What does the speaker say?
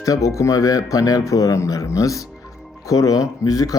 Kitap okuma ve panel programlarımız, koro, müzik.